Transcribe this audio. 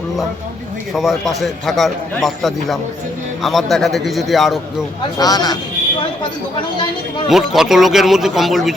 করলাম, সবার পাশে থাকার বার্তা দিলাম। আমার দেখা দেখি যদি আরও কেউ। মোট কত লোকের মধ্যে কম্বল?